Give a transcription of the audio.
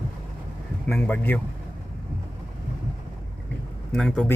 Ng bagyo. Ng tubig.